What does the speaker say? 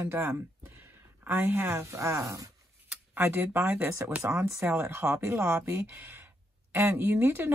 And I did buy this. It was on sale at Hobby Lobby. And you need to